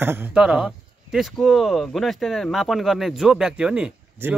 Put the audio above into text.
तर त्यसको गुणस्तर मापन गर्ने जो व्यक्ति हो नि,